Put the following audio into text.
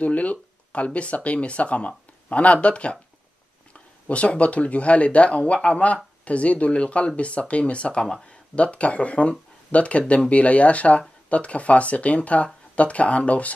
Lilqalbi saqiimi saqama, macnaha dadka wasuxbatu ljuhaali daa'an wacama taziidu lilqalbi saqiimi saqama. Dadka xuxun, dadka dembiilayaasha, dadka faasiqiinta, dadka aan dhowr.